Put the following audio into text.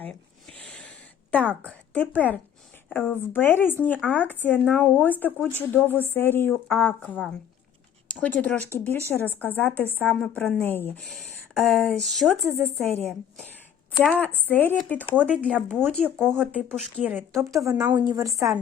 Так, тепер в березні акція на ось таку чудову серію Аква. Хочу трошки більше розказати саме про неї. Що це за серія? Ця серія підходить для будь-якого типу шкіри, тобто вона універсальна.